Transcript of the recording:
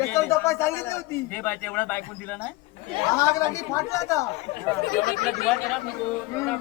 तपाय सांगितली होती. ते बाय तेवढा बायकून दिला नाही. आग लागली, फाटला आता. तेवढा तुला दिवाळ करा नको.